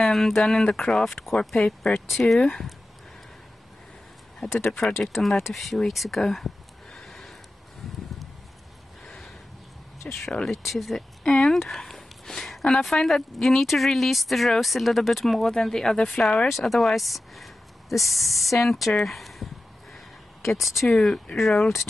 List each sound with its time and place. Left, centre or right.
0.0 s speech: centre
4.6 s speech: centre
5.9 s a sound: centre
10.1 s speech: left
10.4 s speech: centre
16.4 s speech: centre